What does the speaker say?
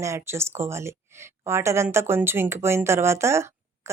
Add చేసుకోవాలి. Water అంతా కొంచెం ఇంకిపోయిన తర్వాత.